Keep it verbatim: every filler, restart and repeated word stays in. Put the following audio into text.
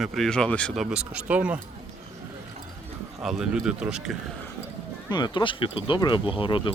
Ми приїжджали сюди безкоштовно, але люди трошки, ну не трошки, тут добре облагородили.